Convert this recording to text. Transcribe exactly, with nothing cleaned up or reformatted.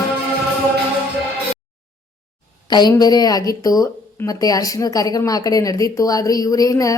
Time ಬೇರೆ ಆಗಿತ್ತು, ಮತ್ತೆ ಅರಿಶಿಣದ ಕಾರ್ಯಕ್ರಮ ಆ ಕಡೆ ನಡೆದಿತ್ತು. ಆದ್ರೆ ಇವ್ರೇನು.